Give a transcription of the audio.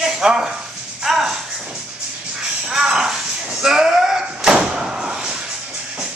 Ah.